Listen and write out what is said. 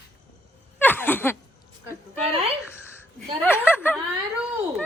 કરાય કરાય મારું.